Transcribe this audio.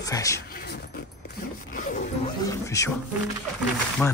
Fecha. Fechou? Mano.